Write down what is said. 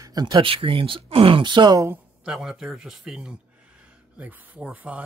And touch screens. So that one up there is just feeding, I think, 4 or 5.